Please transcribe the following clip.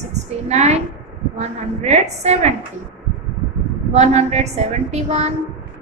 169, 170, 171.